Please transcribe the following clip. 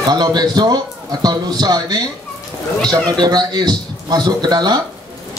Kalau besok atau lusa ini Hishamuddin Rais masuk ke dalam,